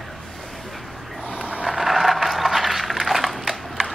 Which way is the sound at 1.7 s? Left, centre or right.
Centre.